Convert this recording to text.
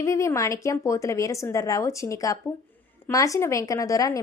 వివి మాణిక్యం, పోతుల వీరసుందర్రావు, Chinnikapu, Machina వెంకన్నదొర,